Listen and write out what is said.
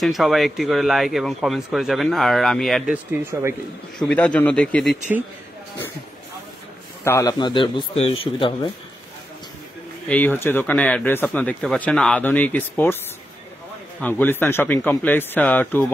সবাই একটি করে লাইক এবং কমেন্টস করে যাবেন। আর আমি অ্যাড্রেসটি সবাইকে সুবিধার জন্য দেখিয়ে দিচ্ছি, তাহলে আপনাদের বুঝতে সুবিধা হবে। এই হচ্ছে দোকানের অ্যাড্রেস, আপনারা দেখতে পাচ্ছেন আধুনিক sports, Gulistan shopping complex, 2।